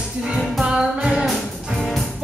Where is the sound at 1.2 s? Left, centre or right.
Centre.